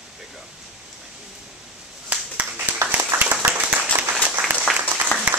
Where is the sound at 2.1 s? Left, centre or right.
Right.